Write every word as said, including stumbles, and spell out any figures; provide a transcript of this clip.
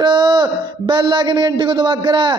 Bell icon घंटी को दबाकर।